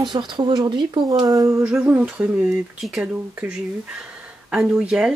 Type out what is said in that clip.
On se retrouve aujourd'hui pour, je vais vous montrer mes petits cadeaux que j'ai eu à Noël.